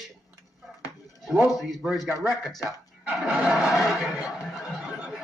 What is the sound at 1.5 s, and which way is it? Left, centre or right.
Speech, centre.